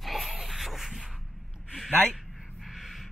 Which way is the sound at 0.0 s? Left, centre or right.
Centre.